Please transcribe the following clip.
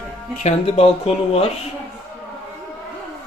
Kendi balkonu var.